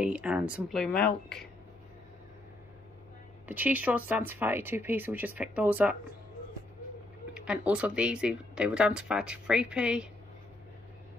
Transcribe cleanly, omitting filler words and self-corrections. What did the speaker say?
And some blue milk. The cheese straws down to 32p, so we just picked those up. And also these, they were down to 33p.